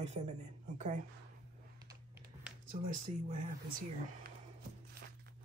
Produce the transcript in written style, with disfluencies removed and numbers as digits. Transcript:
Feminine, okay? So let's see what happens here.